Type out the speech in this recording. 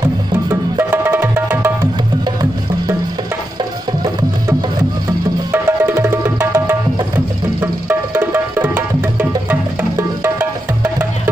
(no speech)